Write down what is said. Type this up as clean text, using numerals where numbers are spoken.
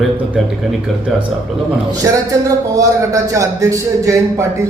प्रयत्न त्या ठिकाणी करते असं आपल्याला म्हणावं लागेल. शरदचंद्र पवार गटाचे अध्यक्ष जयंत पाटील.